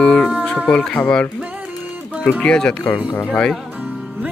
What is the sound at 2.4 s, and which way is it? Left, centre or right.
Speech, centre.